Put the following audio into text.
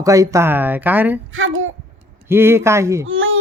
काय इथं आहे काय रे? हे हे काय हे?